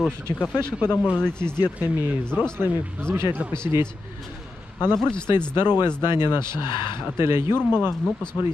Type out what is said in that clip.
Очень кафешка, куда можно зайти с детками, взрослыми, замечательно посидеть. А напротив стоит здоровое здание наше отеля Юрмала. Ну, посмотрите.